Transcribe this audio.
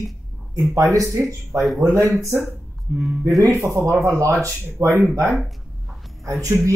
In pilot stage by Worldline itself. We're doing it for one of our large acquiring bank and should be